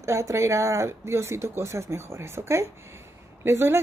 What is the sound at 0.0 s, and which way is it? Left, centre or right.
Speech, right.